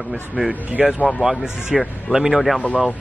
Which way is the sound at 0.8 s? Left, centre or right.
Centre.